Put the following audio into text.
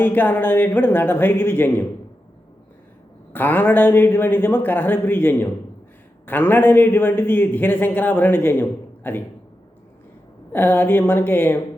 కానడ అనేటువంటి నటభైరవి జన్యం, కానడ అనేటువంటిదేమో కరహరప్రియ జన్యం, కన్నడ అనేటువంటిది ధీరశంకరాభరణ జన్యం. అది మనకి.